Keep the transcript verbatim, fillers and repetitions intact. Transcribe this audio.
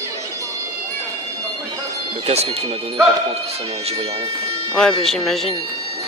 Le casque qu'il m'a donné, par contre, ça m'a, j'y voyais rien. Ouais, bah j'imagine.